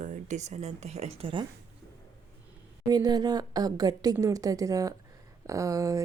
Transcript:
Design ಅಂತ ಹೇಳ್ತಾರೆ. ನೀವೇನಾರ ಗಟ್ಟಿಗೆ ನೋಡ್ತಾ ಇದ್ದೀರಾ?